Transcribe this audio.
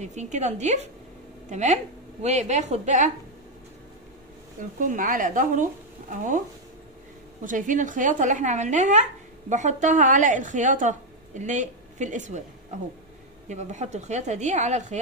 شايفين كده نضيف تمام. وباخد بقى الكم على ظهره اهو، وشايفين الخياطة اللي إحنا عملناها بحطها على الخياطة اللي في الاسوره اهو. يبقى بحط الخياطة دي على الخياطة.